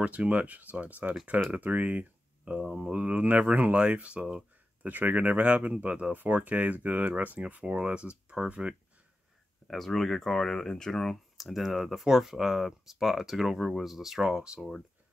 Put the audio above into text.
Too much, so I decided to cut it to 3. It was never in life, so the trigger never happened, but the 4K is good. Resting at 4 or less is perfect. That's a really good card in general. And then the fourth spot I took it over was the Strawsword.